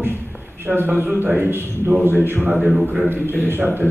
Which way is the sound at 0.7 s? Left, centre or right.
Right.